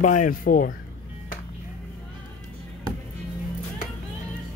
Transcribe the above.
Buying four.